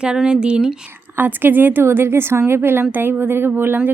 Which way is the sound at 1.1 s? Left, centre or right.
Right.